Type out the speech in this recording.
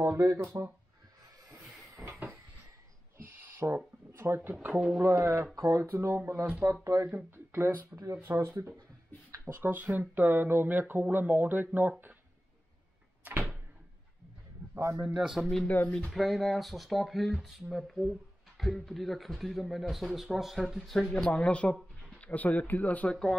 Og læg og sådan noget. Så jeg tror ikke, det cola er koldt endnu, men lad os bare drikke et glas, fordi jeg er tørstig. Jeg skal også hente noget mere cola i morgen, det er ikke nok. Nej, men altså min plan er altså at stoppe helt med at bruge penge på de der kreditter, men altså jeg skal også have de ting, jeg mangler, så altså jeg gider altså ikke gå.